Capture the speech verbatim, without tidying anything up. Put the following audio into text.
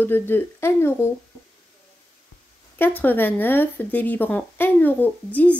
De deux, un euro quatre-vingt-neuf, des biberons un euro dix.